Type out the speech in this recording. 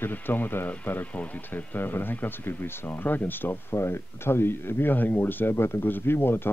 Could have done with a better quality tape there, but I think that's a good wee song. Cracking stuff. I tell you, if you have anything more to say about them, because if you want to talk.